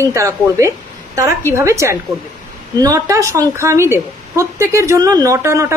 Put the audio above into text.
তারা করবে, তারা কিভাবে চ্যান্ট করবে। 9টা সংখ্যা আমি দেব, প্রত্যেকের জন্য 9টা 9টা।